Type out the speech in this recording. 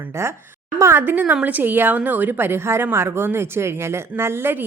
അപ്പോൾ അതിന് നമ്മൾ ചെയ്യാവുന്ന ഒരു പരിഹാര മാർഗമെന്ന് വെച്ച് കഴിഞ്ഞാൽ നല്ല